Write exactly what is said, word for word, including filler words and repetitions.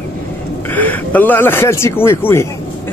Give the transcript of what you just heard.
الله على خالتي كوي كوي.